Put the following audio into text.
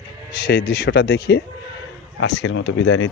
সেই দৃশ্যটা দেখিয়ে আজকের মতো বিদায় নিচ্ছি।